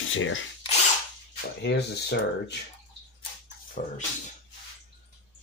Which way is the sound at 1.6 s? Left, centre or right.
Left.